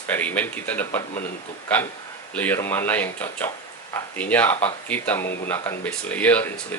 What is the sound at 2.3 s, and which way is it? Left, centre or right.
Speech, centre.